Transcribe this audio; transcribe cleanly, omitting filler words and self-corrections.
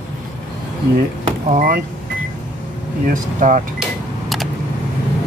ये ऑन, ये स्टार्ट।